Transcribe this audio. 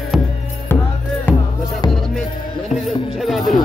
መሳኺን ንቕድሚት፣ ንቕድሚት ገጽኩም ስሕብ ኣብሉ።